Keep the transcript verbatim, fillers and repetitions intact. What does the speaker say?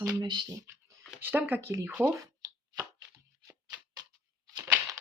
Myśli. Siódemka kielichów.